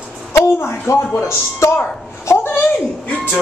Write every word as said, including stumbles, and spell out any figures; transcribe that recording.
Oh my god, what a start! Hold it in! You.